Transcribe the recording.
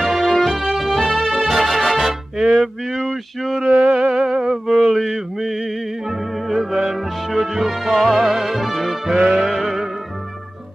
If you should ever leave me, then should you find you care,